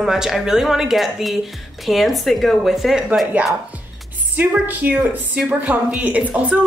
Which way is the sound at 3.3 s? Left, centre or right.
Right.